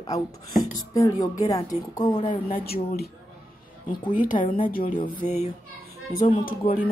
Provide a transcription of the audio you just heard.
Out. Spell, yogera nti nkukowoola yonna gy'oli, nkuyita yonna gy'oli oveeyo. Nze omuntu gw'olina.